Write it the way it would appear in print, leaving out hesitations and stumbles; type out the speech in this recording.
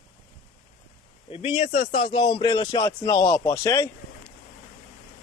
E bine să stați la umbrelă și alții n-au apă, așa-i?